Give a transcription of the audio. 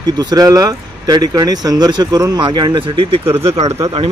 की दुसऱ्याला त्या ठिकाणी संघर्ष करून मागे आणण्यासाठी ते कर्ज काढतात आणि.